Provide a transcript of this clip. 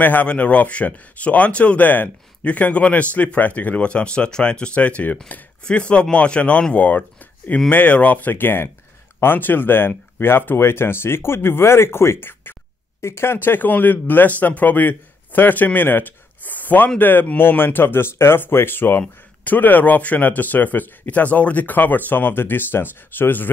May have an eruption. So until then, you can go and sleep practically, what I'm trying to say to you. 5th of March and onward, it may erupt again. Until then, we have to wait and see. It could be very quick. It can take only less than probably 30 minutes from the moment of this earthquake swarm to the eruption at the surface. It has already covered some of the distance. So it's